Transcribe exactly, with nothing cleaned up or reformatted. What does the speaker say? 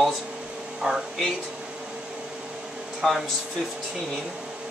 Are eight times fifteen.